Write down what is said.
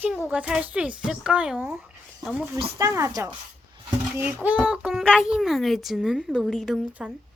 친구가 살 수 있을까요? 너무 불쌍하죠? 그리고 꿈과 희망을 주는 놀이동산.